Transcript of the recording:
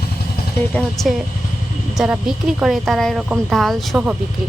তো এটা হচ্ছে যারা বিক্রি করে তারা এরকম ঢাল সহ বিক্রি।